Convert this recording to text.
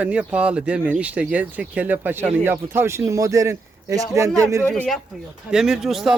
Niye pahalı demeyin. İşte gerçek kelle paçanın yapımı. Tabii şimdi modern, eskiden Ya onlar demirci böyle yapmıyor tabii. Demirci usta.